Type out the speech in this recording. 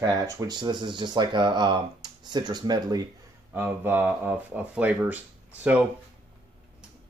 Patch, which this is just like a citrus medley of flavors. So.